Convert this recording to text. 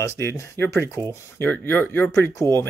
Dude. You're pretty cool. You're pretty cool, man.